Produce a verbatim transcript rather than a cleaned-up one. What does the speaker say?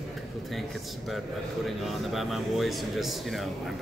People think it's about like putting on the Batman voice and just, you know, I'm